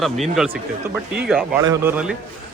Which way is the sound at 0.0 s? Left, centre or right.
Centre.